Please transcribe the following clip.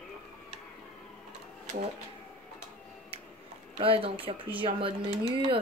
Bon. Là, donc il y a plusieurs modes menu.